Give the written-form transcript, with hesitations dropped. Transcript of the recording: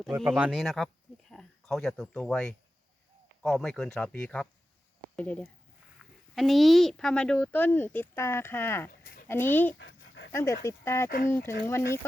โดยประมาณนี้นะครับ นี่ค่ะ เขาจะเติบโตไวก็ไม่เกิน3 ปีครับ เดี๋ยวเดี๋ยว อันนี้พามาดูต้นติดตาค่ะ อันนี้ ตั้งแต่ติดตาจนถึงวันนี้ก็